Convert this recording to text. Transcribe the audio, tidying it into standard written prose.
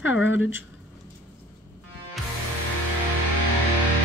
Power outage.